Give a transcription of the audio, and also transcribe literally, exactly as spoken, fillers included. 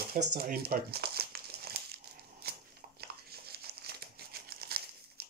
Feste einpacken.